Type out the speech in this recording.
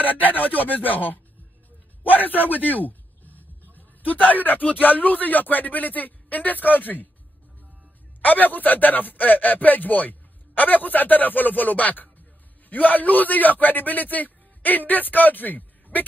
Dɛn na wɔgye wɔ Mzbel hɔ? What is wrong with you? To tell you the truth, you are losing your credibility in this country. Abeiku Santana, page boy. Abeiku Santana follow, follow back. You are losing your credibility in this country.